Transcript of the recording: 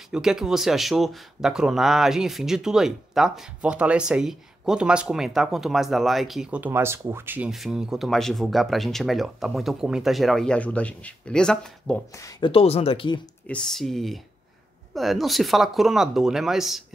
E o que é que você achou da cronagem, enfim, de tudo aí, tá? Fortalece aí. Quanto mais comentar, quanto mais dar like, quanto mais curtir, enfim, quanto mais divulgar pra gente é melhor, tá bom? Então comenta geral aí e ajuda a gente, beleza? Bom, eu tô usando aqui esse... Não se fala cronador, né? Mas